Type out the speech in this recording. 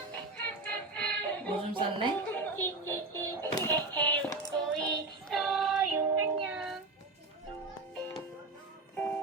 오줌 쌌네? 히히히 헤헤 웃고 있어요. 안녕.